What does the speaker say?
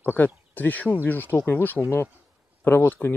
Пока трещу, вижу, что окунь вышел, но проводка не.